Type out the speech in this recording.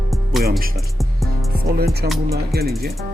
boyamışlar. Sol ön çamurluğa gelince.